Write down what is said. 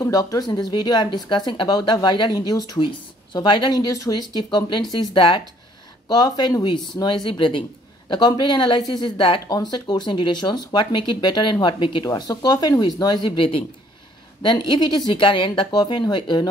Doctors, in this video I am discussing about the viral induced wheeze. So viral induced wheeze chief complaints is that cough and wheeze, noisy breathing. The complaint analysis is that onset, course and durations, what make it better and what make it worse. So cough and wheeze, noisy breathing. Then if it is recurrent, the cough and